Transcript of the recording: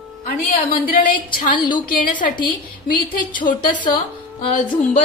आणि मंदिराला एक छान लुक येण्यासाठी मी इथे छोटस झुंबर.